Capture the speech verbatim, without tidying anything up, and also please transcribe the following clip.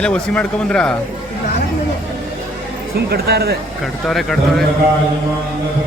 ಎಲ್ಲ ಒಸಿ ಮಾಡ್ಕೊಂಬಂದ್ರ? ಸುಮ್ ಕಟ್ತಾ ಇರದೆ. ಕಟ್ತಾರೆ ಕಟ್ತಾರೆ.